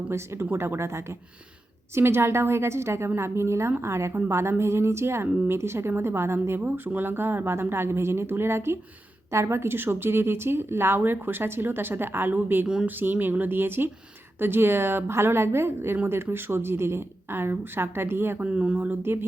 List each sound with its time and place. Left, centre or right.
0.5 s speech: right
18.5 s speech: right
18.8 s speech: right